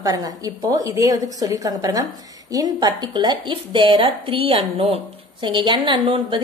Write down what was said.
பாருங்க, இப்போ இதே வந்து சொல்லியிருக்காங்க பாருங்க. In particular, if there are three unknown, so இங்க n unknown.